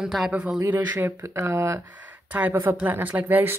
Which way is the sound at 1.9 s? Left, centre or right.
Right.